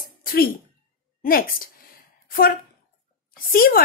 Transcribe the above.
3. Next, for C